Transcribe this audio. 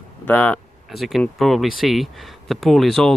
that, as you can probably see, the pool is all